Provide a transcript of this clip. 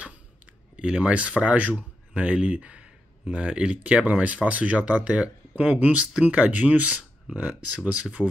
Ele é mais frágil, né? Ele quebra mais fácil, já está até com alguns trincadinhos, né? Se você for